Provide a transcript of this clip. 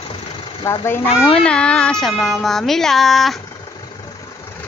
Babay na muna sa mga mamila.